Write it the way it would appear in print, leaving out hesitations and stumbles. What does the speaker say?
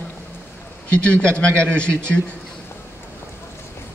Hitünket megerősítsük.